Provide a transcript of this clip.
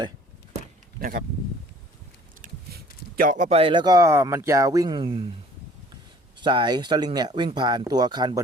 นะครับ เจาะเข้าไปแล้วก็มันจะวิ่ง สายสลิงเนี่ยวิ่งผ่านตัวคานบน